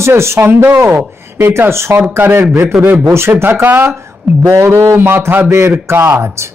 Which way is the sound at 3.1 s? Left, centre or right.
Right.